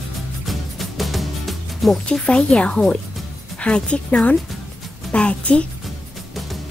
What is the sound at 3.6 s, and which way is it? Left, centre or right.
A woman's voice, left.